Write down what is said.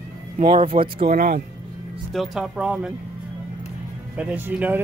More of what's going on. Still Top Ramen. But as you notice,